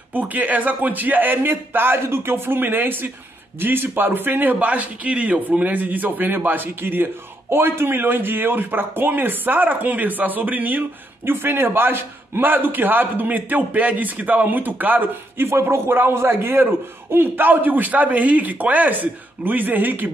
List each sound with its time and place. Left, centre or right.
0.1 s a man's voice: right
11.2 s a man's voice: right
15.3 s a man's voice: right